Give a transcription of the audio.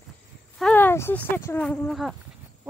Hala sisa chumang maha.